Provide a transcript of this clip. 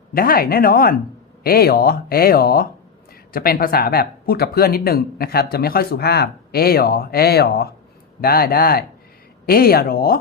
ได้แน่นอน เอหรอเอหรอ จะเป็นภาษาแบบพูดกับเพื่อนนิดนึงนะครับ จะไม่ค่อยสุภาพ เอหรอเอหรอ ได้ได้ เอหรอ。